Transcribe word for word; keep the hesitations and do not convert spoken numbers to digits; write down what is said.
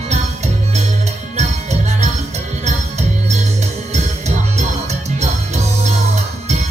น้ำเด้อน้ำเด้อละน้ำเด้อน้ำเด้อ